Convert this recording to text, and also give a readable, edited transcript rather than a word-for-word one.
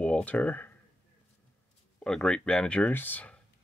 Walter. What a great managers.